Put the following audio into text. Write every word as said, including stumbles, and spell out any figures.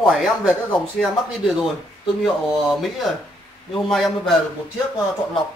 Hỏi em về các dòng xe Martin này rồi, thương hiệu Mỹ rồi. Nhưng hôm nay em mới về được một chiếc chọn lọc.